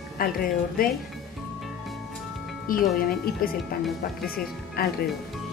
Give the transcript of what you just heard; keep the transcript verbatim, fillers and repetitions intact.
alrededor de él y obviamente y pues el pan nos va a crecer alrededor.